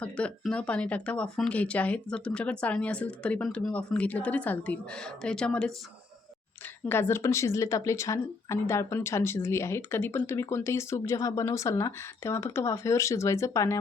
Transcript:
फक्त न पाणी टाकता वाफवून घ्यायचे आहेत. जर तुमच्याकडे चाळणी असेल तरी पण तुम्ही वाफवून घेतले तरी चालतील. तर याच्यामध्येच गाजर पण शिजलेत आपले छान आणि डाळ पण छान शिजली आहेत. कधी पण तुम्ही कोणतेही सूप जेव्हा बनवसाल ना, तेव्हा फक्त वाफेवर शिजवायचं, पाण्या.